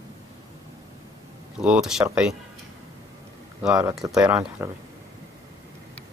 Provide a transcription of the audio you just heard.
الغوطة الشرقية، غارة للطيران الحربي.